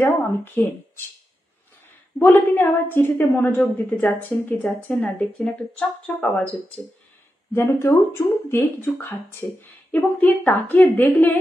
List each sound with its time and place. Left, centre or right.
0.6 s a woman's voice: left
2.1 s a woman's voice: left
7.5 s a woman's voice: left